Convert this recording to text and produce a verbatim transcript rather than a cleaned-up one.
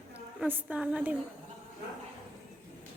मस्त आला देव.